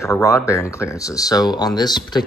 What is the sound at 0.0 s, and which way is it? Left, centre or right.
Speech, centre.